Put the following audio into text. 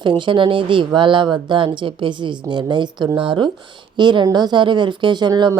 Pension అనేది ఇవ్వాలా వద్దా అని చెప్పేసి నిర్ణయిస్తున్నారు. ఈ రెండోసారి వెరిఫికేషన్లో.